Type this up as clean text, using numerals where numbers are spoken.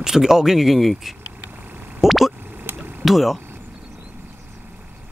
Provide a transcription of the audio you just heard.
ちょっと、あ、元気元気元気。お、どうや？